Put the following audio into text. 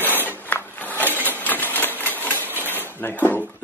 And I hope